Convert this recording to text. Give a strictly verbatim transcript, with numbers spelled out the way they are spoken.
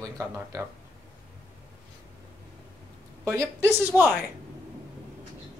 Link got knocked out. But yep, this is why.